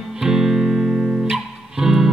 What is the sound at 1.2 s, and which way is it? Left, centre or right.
Music, centre.